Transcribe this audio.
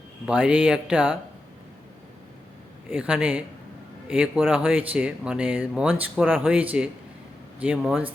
বাইরেই একটা এখানে করা হয়েছে, মানে মঞ্চ করা হয়েছে, যে মঞ্চ।